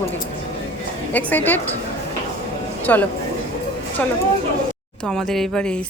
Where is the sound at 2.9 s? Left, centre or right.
Centre.